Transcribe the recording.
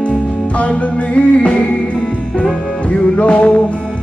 Underneath, you know.